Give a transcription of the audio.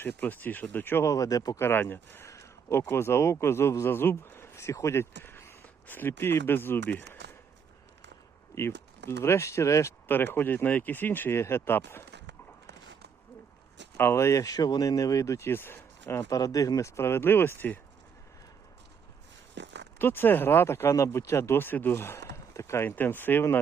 І простіше. До чого веде покарання? Око за око, зуб за зуб, всі ходять сліпі і беззубі. І врешті-решт переходять на якийсь інший етап. Але якщо вони не вийдуть із парадигми справедливості, то це гра така набуття досвіду, така інтенсивна.